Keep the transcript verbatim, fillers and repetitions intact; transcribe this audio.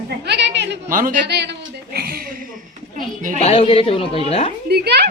मानू दे. पाय वगैरे ठेवू नका इकडं, हा?